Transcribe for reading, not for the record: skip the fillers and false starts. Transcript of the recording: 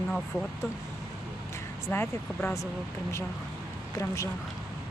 Фото. Знаєте, як образливо, прям жах. Прям жах.